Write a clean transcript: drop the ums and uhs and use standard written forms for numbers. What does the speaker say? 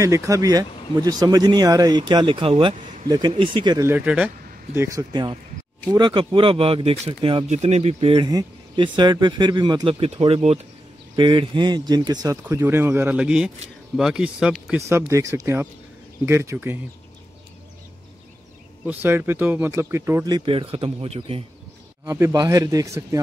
लिखा भी है, मुझे समझ नहीं आ रहा है ये क्या लिखा हुआ है, लेकिन इसी के रिलेटेड है। देख सकते हैं आप पूरा का पूरा बाग देख सकते हैं आप, जितने भी पेड़ हैं इस साइड पे फिर भी मतलब कि थोड़े बहुत पेड़ हैं जिनके साथ खजूरें वगैरह लगी हैं, बाकी सब के सब देख सकते हैं आप गिर चुके हैं। उस साइड पे तो मतलब कि टोटली पेड़ ख़त्म हो चुके हैं। यहाँ पे बाहर देख सकते हैं।